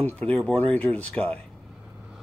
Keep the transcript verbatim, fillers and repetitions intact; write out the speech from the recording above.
For the Airborne Ranger of the Sky.